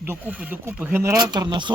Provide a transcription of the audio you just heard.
Докупи, докупи, генератор, насос.